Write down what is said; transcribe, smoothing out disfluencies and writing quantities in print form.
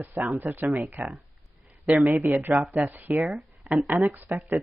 The sounds of Jamaica. There may be a drop desk here, an unexpected